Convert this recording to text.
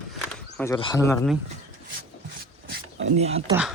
माझ्यावर हलणार नाही. आणि आता.